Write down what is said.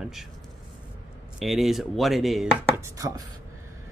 It is what it is. It's tough.